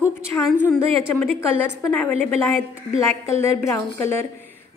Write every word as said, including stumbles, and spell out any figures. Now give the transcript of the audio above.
खूप छान सुंदर याच्यामध्ये कलर्स पण अवेलेबल आहेत, black colour, brown colour.